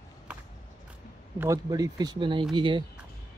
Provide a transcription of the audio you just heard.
बहुत बड़ी फिश बनाई गई है।